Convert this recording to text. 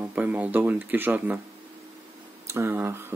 Поймал довольно-таки жадно.